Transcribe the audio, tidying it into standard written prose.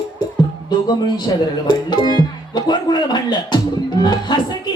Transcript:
दोघं मिळून शेजाऱ्याला भांडले. मग कोण कोणाला भांडलं? हसा की.